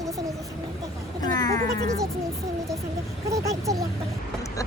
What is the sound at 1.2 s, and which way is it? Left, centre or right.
Speech, centre.